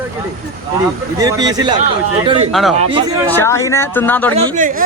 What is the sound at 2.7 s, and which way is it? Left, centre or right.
Speech, centre.